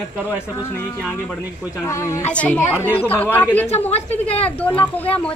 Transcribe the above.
करो, ऐसा कुछ नहीं है कि आगे बढ़ने की कोई चांस नहीं है। और देखो भगवान के अच्छा मौज पे भी गया, 2 लाख हो गया।